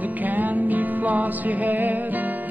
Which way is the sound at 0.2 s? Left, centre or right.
Right.